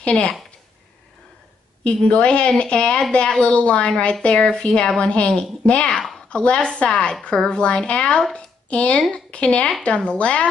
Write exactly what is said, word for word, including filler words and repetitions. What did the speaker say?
Connect. You can go ahead and add that little line right there if you have one hanging. Now, a left side, curved line out, in, connect on the left.